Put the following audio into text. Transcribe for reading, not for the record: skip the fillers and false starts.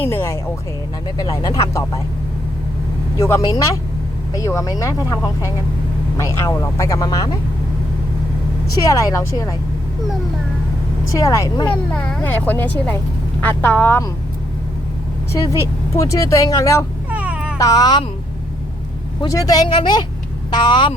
เหนื่อยโอเค นั้นไม่เป็นไร นั้นทำต่อไป อยู่กับมิ้นไหมไปอยู่กับมิ้นไหมไปทำของแข็งกัน ไม่เอาหรอกไปกับมาม่าไหมชื่ออะไรเราชื่ออะไร มามา ชื่ออะไรไม่ มามา เนี่ยคนเนี้ยชื่ออะไรอะตอม ชื่อสิพูดชื่อตัวเองก่อนเร็วตอม พูดชื่อตัวเองกันดิตอม